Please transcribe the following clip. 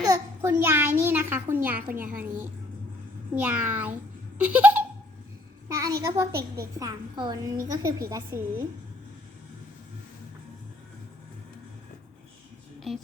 คือคุณยายนี่นะคะ คุณยายคนนี้ ยาย แล้วอันนี้ก็พวกเด็กๆสามคนนี่ก็คือผีกระสือ